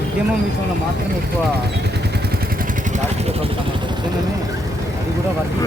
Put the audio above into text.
ఉద్యమం విషయంలో మాత్రమే ఎక్కువ రాజకీయ ప్రభుత్వం ఉద్యమమే, అది కూడా.